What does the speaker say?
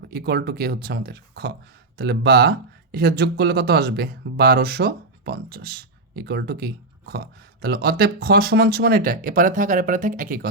Equal to কি হচ্ছে আমাদের খ। তাহলে বা এটা যোগ করলে কত আসবে? 1250 ইকুয়াল টু কি? খ। তাহলে অতএব খ সমান সমান এটা, এপারে থাক আর এপারে থাক একই কথা।